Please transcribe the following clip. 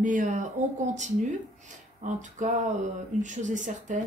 Mais on continue. En tout cas, une chose est certaine.